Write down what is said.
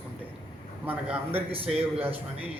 ఉంటే మనకు అందరికీ శ్రేయోభిలాషం అని.